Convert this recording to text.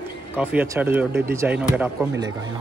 काफ़ी अच्छा जो डिज़ाइन वगैरह आपको मिलेगा यहाँ।